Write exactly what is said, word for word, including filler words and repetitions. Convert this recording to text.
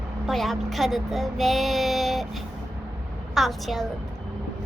Bayağı bir kanadı ve alçıya alındı.